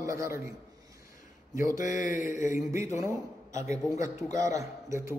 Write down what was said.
La cara aquí. Yo te invito, ¿no?, a que pongas tu cara de tu